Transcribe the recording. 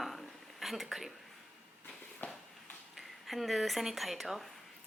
핸드크림, hand sanitizer.